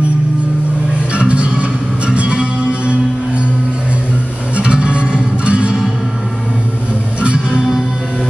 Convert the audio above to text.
(no speech)